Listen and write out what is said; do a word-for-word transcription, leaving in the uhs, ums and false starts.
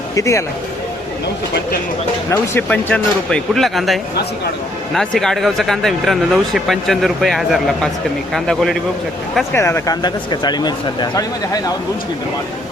किती गेला? नऊशे पंच्याण्णव. नऊशे पंच्याण्णव रुपये. कुठला कांदा आहे? नाशिक आडगाव. नाशिक आडगावचा कांदा आहे मित्रांनो. नऊशे पंच्याण्णव रुपये, हजारला पाच कमी. कांदा क्वालिटी बघू शकता. कसं काय दादा कांदा, कसं काय चाळीमध्ये सध्या? चाळीमध्ये आहे ना, दोनशे क्विंटल माल.